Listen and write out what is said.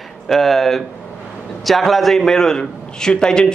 च्याखला चाहिँ मेरो ताइचेन।